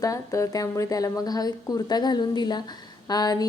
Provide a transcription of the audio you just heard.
तर त्यामुळे त्याला मग हा एक कुर्ता घालून दिला आणि.